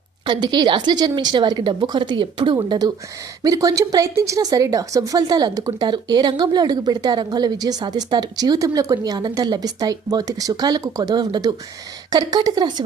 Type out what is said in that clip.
అందుకే ఈ రాశిలో జన్మించిన వారికి డబ్బు కొరత ఎప్పుడూ ఉండదు. మీరు కొంచెం ప్రయత్నించినా సరే శుభ ఫలితాలు అందుకుంటారు. ఏ రంగంలో అడుగు పెడితే ఆ రంగంలో విజయం సాధిస్తారు. జీవితంలో కొన్ని ఆనందాలు లభిస్తాయి. భౌతిక సుఖాలకు కొదవ ఉండదు. కర్కాటక రాశి.